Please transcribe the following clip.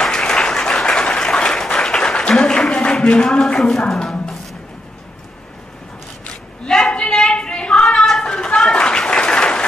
Lieutenant Cadet Rehana Sultana. Lieutenant Rehana Sultana.